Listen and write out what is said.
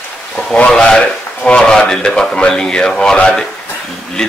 Ko hoolaare, hoolaade département Linguère, hoolaade.